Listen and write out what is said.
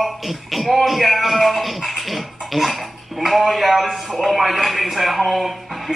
Come on, y'all. Come on, y'all. This is for all my young niggas at home.